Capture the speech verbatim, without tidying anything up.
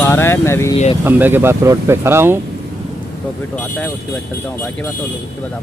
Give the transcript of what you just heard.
आ रहा है, मैं भी ये खंभे के पास रोड पे खड़ा हूँ, तो फिर तो आता है, उसके बाद चलता हूँ भाई के पास और उसके बाद।